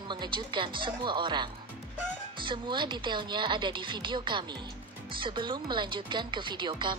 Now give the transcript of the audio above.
Mengejutkan semua orang. Semua detailnya ada di video kami. Sebelum melanjutkan ke video kami,